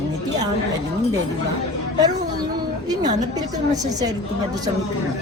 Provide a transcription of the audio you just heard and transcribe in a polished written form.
Ngitian, pwedeng hindi, di ba? Pero yun nga, na-feel ko naman sa sincerity niya doon sa ngiti niya.